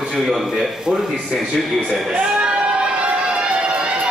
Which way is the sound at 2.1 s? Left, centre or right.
Right.